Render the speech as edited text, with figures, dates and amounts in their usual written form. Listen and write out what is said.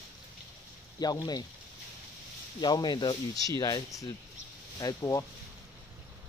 妖媚、妖媚的语气来播。